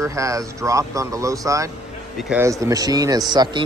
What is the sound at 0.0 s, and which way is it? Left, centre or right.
A man's voice, centre.